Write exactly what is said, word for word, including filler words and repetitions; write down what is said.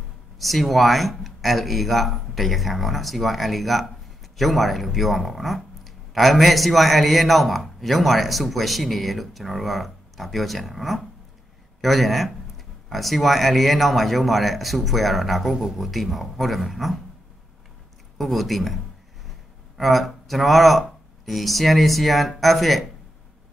C Y L A ကတရားခံပေါ့နော်။ C Y L A ကယုတ်မာတယ်လို့ပြောရမှာပေါ့နော်။ဒါပေမဲ့ C Y L A ရဲ့နောက်မှာယုတ်မာတဲ့အစုဖွဲ့ရှိနေတယ်လို့ကျွန်တော်တို့ကဒါပြောချင်တယ်ပေါ့နော်။ပြောချင်တယ် C Y L A ရဲ့နောက်မှာယုတ်မာတဲ့အစုအဖွဲ့ကတော့ဒါကိုကိုကိုသိမှာပေါ့ဟုတ်တယ်မလားနော်။ကိုကိုသိမယ်။အဲ့တော့ကျွန်တော်ကတော့ဒီ C N A C N F ရဲ့